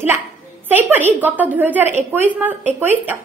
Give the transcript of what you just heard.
ଥିଲା। ସେହିପରି ଗତ 2021।